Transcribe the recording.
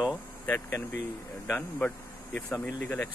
Law, that can be done, but if some illegal